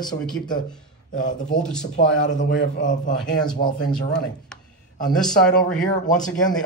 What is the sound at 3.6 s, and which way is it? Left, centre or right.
Speech, centre.